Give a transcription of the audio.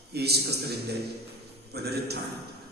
യേശുക്രിസ്തുവിന്റെ പുനരുത്ഥാനം.